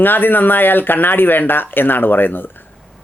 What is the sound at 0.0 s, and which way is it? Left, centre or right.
Speech, left.